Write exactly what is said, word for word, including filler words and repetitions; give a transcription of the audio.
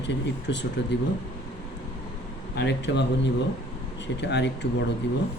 একটু ছোট দিব। আরেকটা বাহু নিব, সেটা আরেকটু বড় দিব।